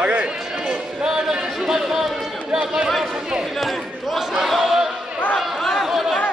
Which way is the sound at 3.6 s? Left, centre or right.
Centre.